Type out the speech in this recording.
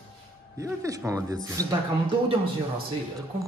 Ia vezi, молодец. Și dacă am două de mașină, cum?